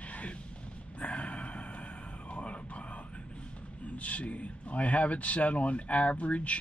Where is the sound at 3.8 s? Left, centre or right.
Left.